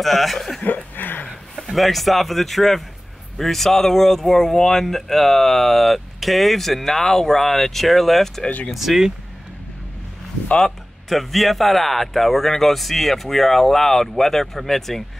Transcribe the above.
Next stop of the trip, we saw the World War I caves, and now we're on a chairlift, as you can see, up to Via Ferrata. We're gonna go see if we are allowed, weather permitting,